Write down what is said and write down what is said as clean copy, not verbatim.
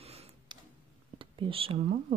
Пишем.